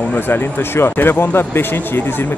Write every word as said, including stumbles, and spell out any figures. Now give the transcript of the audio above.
Olma özelliğini taşıyor. Telefonda beş inç yedi yüz yirmi.